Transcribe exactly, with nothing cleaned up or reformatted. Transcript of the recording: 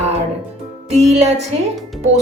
আর তিল আছে।